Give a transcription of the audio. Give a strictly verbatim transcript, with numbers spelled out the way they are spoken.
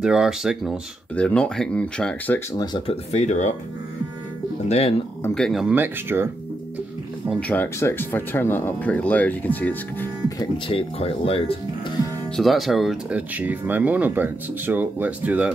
There are signals, but they're not hitting track six unless I put the fader up. And then I'm getting a mixture on track six. If I turn that up pretty loud, you can see it's hitting tape quite loud. So that's how I would achieve my mono bounce. So let's do that.